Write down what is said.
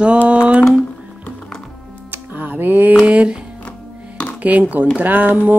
Son, a ver, ¿qué encontramos?